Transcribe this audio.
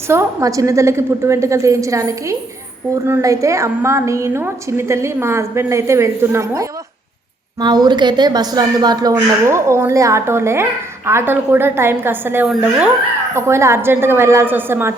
So మా చిన్న తల్లికి పుట్టు వెంట్రుకలు తీయించడానికి ఊరు నుండి అయితే అమ్మ, నేను, చిన్ని తల్లి, మా హస్బెండ్ అయితే వెళ్తున్నాము. మా ఊరికైతే బస్సులు అందుబాటులో ఉండవు, ఓన్లీ ఆటోలే. ఆటోలు కూడా టైంకి అస్సలే ఉండవు. ఒకవేళ అర్జెంటుగా వెళ్ళాల్సి వస్తే మాత్రం.